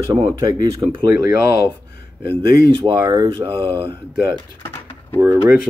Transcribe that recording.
So I'm going to take these completely off, and these wires that were originally